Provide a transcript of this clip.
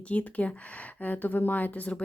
Дітки, то ви маєте зробити.